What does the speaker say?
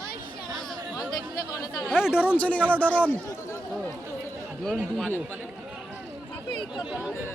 এই ডরন চলে গেল, ডরন।